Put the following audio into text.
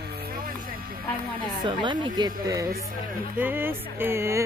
So let me get this. This is.